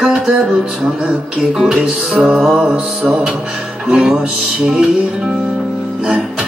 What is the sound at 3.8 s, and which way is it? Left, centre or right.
Music, right.